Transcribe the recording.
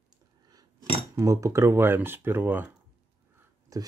Мы покрываем сперва это